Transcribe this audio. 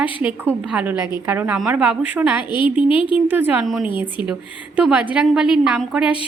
আসলে খুব ভালো লাগে, কারণ আমার বাবু সোনা এই দিনেই কিন্তু জন্ম নিয়েছিল। তো বজরংবলীর নাম করে আর।